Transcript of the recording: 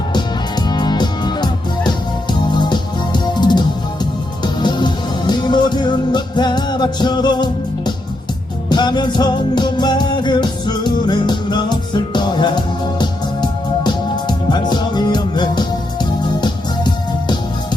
네 모든 것 다 바쳐도 파면선도 막을 수는 없을 거야. 반성이 없는.